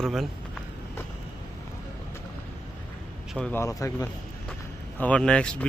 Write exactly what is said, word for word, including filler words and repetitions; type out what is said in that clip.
করবেন। সবাই ভালো থাকবেন। আবার নেক্সট।